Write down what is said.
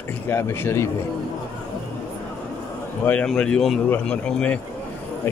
الكعبة الشريفة. وهاي العمرة اليوم نروح المرحومة.